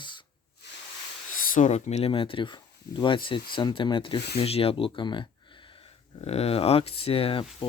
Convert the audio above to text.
40 мм, 20 см між яблуками. Акція по